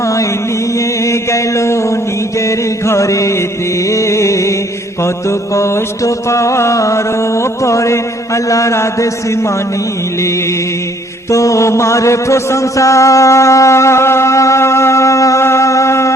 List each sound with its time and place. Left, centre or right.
0.0 s chant: left
1.0 s a sound: left
2.4 s chant: left
3.8 s music: left
11.3 s mantra: left